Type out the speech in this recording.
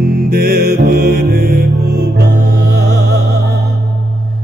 වන ඔබා.